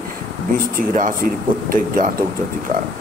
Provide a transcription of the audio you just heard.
বৃশ্চিক রাশির প্রত্যেক জাতক জাতিকা।